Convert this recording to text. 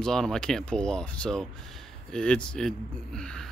On them, I can't pull off. So.